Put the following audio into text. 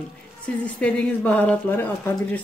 Siz istediğiniz baharatları atabilirsiniz.